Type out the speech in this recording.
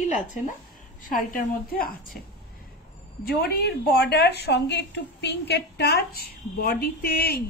আছে না শাড়িটার মধ্যে আছে। জরির বর্ডার, সঙ্গে একটু পিঙ্কের টাচ, বডিতে।